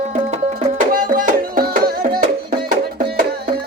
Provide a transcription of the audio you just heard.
वळू आरती जय खंडेराया.